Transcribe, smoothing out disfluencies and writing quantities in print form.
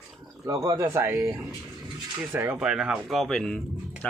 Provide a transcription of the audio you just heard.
เราก็จะใส่ ที่ใส่เข้าไปนะครับ ก็เป็น